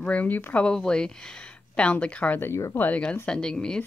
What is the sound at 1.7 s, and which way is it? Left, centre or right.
Speech, left.